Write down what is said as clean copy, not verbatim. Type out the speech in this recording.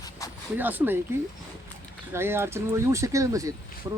म्हणजे असं नाही की काही अडचणीमुळे येऊ शकेल नसेल, परंतु.